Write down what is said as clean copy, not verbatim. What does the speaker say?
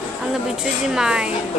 I'm gonna be choosing my.